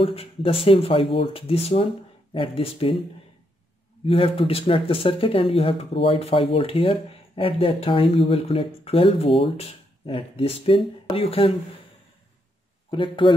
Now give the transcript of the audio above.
The same 5 volt, this one at this pin. You have to disconnect the circuit and you have to provide 5 volt here. At that time you will connect 12 volt at this pin. You can connect 12.